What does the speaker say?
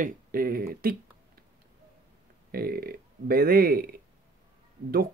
TIC BD.